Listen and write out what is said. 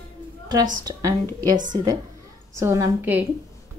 Trust and S ಇದೆ. So ನಂಬಿಕೆ ಇಡಿ.